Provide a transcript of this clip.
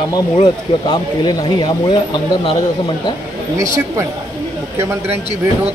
कामामुळंच किंवा काम केले नाही यामुळे आमदार नाराज असं म्हणता? निश्चितपणे मुख्यमंत्र्यांची भेट होत.